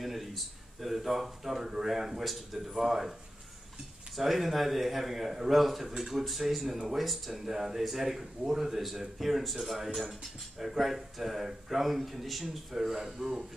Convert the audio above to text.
Communities that are dotted around west of the divide. So even though they're having a relatively good season in the west and there's adequate water, there's an appearance of a great growing conditions for rural